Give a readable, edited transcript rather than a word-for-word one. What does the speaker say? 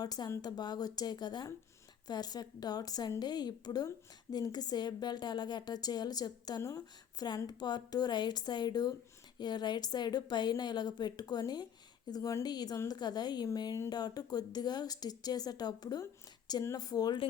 Dots ఎంత బాగా వచ్చాయి కదా, పర్ఫెక్ట్ డాట్స్ అండి. ఇప్పుడు దీనికి సేఫ్ బెల్ట్ ఎలాగ అటాచ్ చేయాలో చెప్తాను. Front part right side పైన ఇలాగ పెట్టుకొని, ఇదిగోండి ఇది ఉంది కదా ఈ మెయిన్ డాట్, కొద్దిగా స్టిచ్ చేసేటప్పుడు చిన్న ఫోల్డింగ్.